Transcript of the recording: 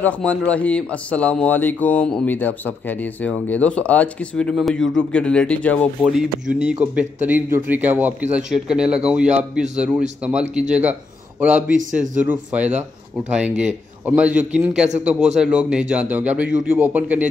रहमान रहीम, अस्सलाम वालेकुम। उम्मीद है आप सब खैरियत से होंगे। दोस्तों आज की इस वीडियो में मैं यूट्यूब के रिलेटेड जो है वो बड़ी यूनिक और बेहतरीन जो ट्रिक है वो आपके साथ शेयर करने लगा हूँ। ये आप भी ज़रूर इस्तेमाल कीजिएगा और आप भी इससे ज़रूर फ़ायदा उठाएंगे। और मैं यकीनन कह सकता हूँ बहुत सारे लोग नहीं जानते होंगे। आपने यूट्यूब ओपन करनी है।